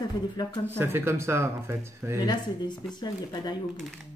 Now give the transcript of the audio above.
Ça fait des fleurs comme ça. Ça fait comme ça, en fait. Mais là, c'est des spéciales, il n'y a pas d'ail au bout.